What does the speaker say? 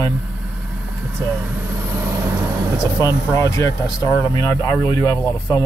It's a fun project I started. I mean, I really do have a lot of fun.